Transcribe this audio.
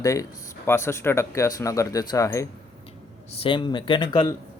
65% असणं गरजेचं आहे. Same mechanical.